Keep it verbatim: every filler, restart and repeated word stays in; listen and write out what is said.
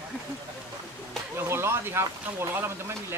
อย่าหัวเราะสิครับ ถ้าหัวเราะแล้วมันจะไม่มีแรง